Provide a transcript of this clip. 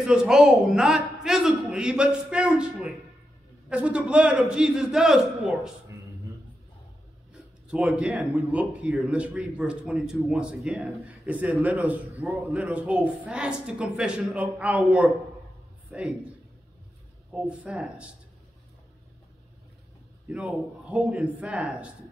Us whole, not physically, but spiritually. That's what the blood of Jesus does for us. Mm-hmm. So again, we look here. Let's read verse 22 once again. It said, let us hold fast the confession of our faith. Hold fast. You know, holding fast.